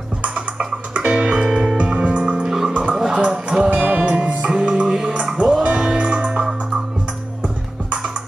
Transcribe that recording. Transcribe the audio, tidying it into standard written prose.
Минута паузы, бой.